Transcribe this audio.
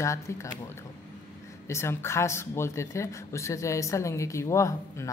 जाति का बोध हो। जैसे हम खास बोलते थे उससे तो ऐसा लेंगे कि वह।